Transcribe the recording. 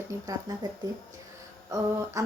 प्रार्थना करते.